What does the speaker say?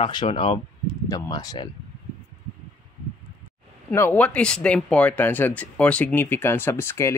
Of the muscle. Now, what is the importance or significance of skeletal